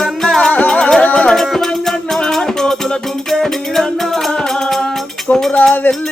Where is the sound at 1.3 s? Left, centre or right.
Centre.